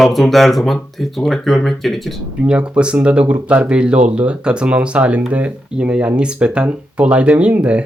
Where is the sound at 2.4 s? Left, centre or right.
Centre.